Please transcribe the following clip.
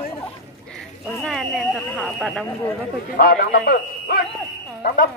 Bữa nay anh em tập hợp và đông vui với cô chú. Đang tập.